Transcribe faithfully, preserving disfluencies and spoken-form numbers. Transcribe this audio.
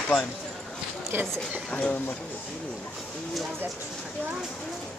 Time. कैसे?